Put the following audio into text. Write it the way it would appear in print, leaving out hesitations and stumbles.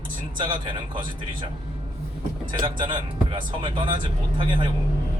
진짜가 되는 거짓들이죠. 제작자는 그가 섬을 떠나지 못하게 하려고.